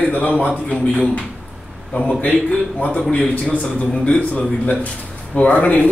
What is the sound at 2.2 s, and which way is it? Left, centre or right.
Speech, left.